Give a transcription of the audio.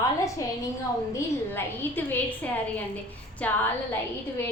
చాలా షైనింగ్గా ఉంది. Light weight sari అండి, చాలా లైట్ వెయిట్.